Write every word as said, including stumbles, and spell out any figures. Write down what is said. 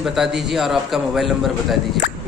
बता दीजिए और आपका मोबाइल नंबर बता दीजिए।